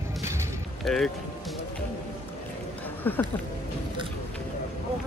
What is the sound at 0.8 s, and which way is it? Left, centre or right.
Speech, centre.